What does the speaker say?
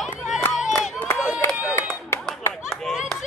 Unlucky, Dad.